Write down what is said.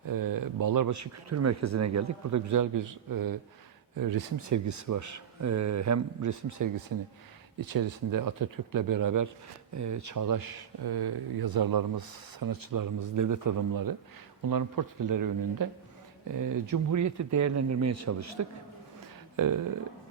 Bağlarbaşı Kültür Merkezi'ne geldik. Burada güzel bir resim sergisi var. Hem resim sergisini içerisinde Atatürk'le beraber çağdaş yazarlarımız, sanatçılarımız, devlet adamları, onların portreleri önünde Cumhuriyeti değerlendirmeye çalıştık.